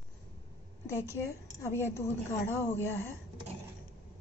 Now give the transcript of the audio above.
देखिए अब ये दूध गाढ़ा हो गया है।